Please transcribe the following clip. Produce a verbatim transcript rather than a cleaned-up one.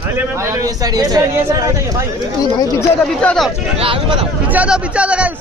भाई पीछे आ जाओ, पीछे आ जाओ, पीछे आ जाओ, पीछे आ जाओ गाइस।